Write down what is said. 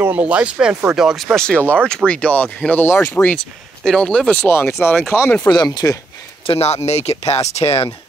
Normal lifespan for a dog, especially a large breed dog. You know, the large breeds, they don't live as long. It's not uncommon for them to not make it past 10.